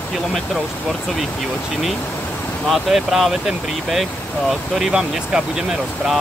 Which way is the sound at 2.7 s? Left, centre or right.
Centre.